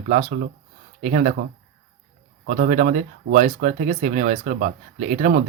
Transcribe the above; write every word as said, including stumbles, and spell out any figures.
Plus হলো। এখানে দেখো কত হবে এটা আমাদের? ওয়াই স্কোয়ার থেকে seven Y square বাদ। তাহলে এটার মধ্যে।